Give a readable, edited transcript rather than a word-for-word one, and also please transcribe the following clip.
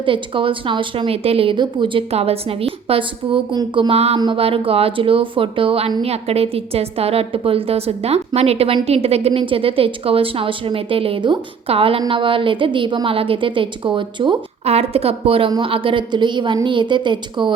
తెచ్చుకోవాల్సిన అవసరం అయితే లేదు. పూజకు కావాల్సినవి పసుపు, కుంకుమ, అమ్మవారు గాజులు, ఫోటో అన్ని అక్కడే తెచ్చేస్తారు. అట్టుపొలతో సుద్దా మన ఎటువంటి ఇంటి దగ్గర నుంచి అయితే తెచ్చుకోవాల్సిన అవసరం అయితే లేదు. కావాలన్న వాళ్ళైతే దీపం అలాగైతే తెచ్చుకోవచ్చు. ఆరతి కర్పూరము, అగరత్తులు ఇవన్నీ అయితే తెచ్చుకోవచ్చు.